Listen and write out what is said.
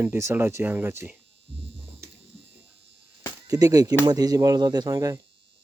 सडाची अंगाची. किती काही किंमत हिची बाळ जाते सांगाय?